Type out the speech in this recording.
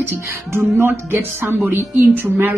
Do not get somebody into marriage.